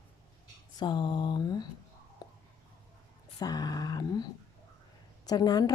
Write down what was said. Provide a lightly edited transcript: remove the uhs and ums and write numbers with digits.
2 3 จากนั้น